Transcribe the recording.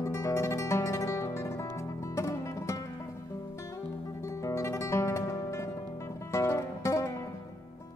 (no speech)